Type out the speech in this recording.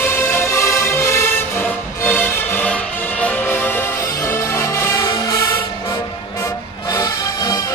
(no speech)